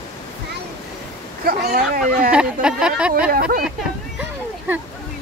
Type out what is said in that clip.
Cabal, ya, ahorita.